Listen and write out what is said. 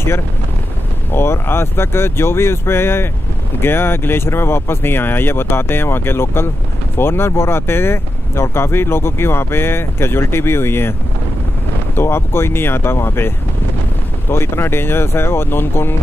Glacier, और आज तक जो भी उस पर गया ग्लेशियर में वापस नहीं आया, ये बताते हैं वहाँ के लोकल। फॉरेनर बहुत आते थे और काफ़ी लोगों की वहाँ पे कैजुअलिटी भी हुई है, तो अब कोई नहीं आता वहाँ पे। तो इतना डेंजरस है वो नोनकुंड।